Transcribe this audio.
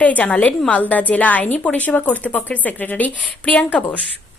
জানালেন মালদা জেলা আইনি পরিষেবা কর্তৃপক্ষের সেক্রেটারি প্রিয়াঙ্কা বোস।